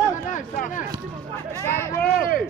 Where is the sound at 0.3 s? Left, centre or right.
Left.